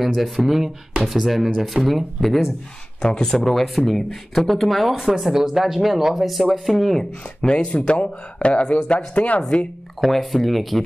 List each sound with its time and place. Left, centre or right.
0.1 s speech: centre
3.0 s speech: centre
4.9 s speech: centre
7.0 s speech: left
9.9 s speech: centre